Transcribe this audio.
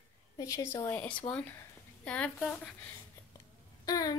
Which is the latest one that I've got. And